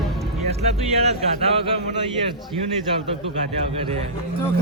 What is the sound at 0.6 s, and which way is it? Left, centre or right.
Speech, centre.